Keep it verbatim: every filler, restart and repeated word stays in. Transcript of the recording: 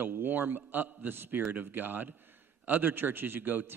Warm up the Spirit of God. Other churches you go to,